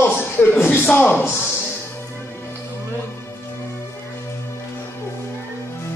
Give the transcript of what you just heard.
Et puissance.